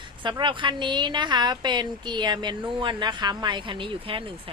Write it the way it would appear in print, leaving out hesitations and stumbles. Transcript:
สำหรับคันนี้นะคะเป็นเกียร์ manual นะคะไมล์คันนี้อยู่แค่